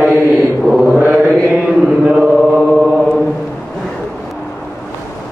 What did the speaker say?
புகழ்கின்றோம்.